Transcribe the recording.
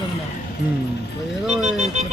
ఏదో.